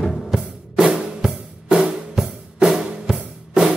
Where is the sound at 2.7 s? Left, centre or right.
Centre.